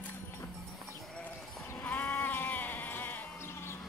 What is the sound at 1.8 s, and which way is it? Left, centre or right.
Sheep, left.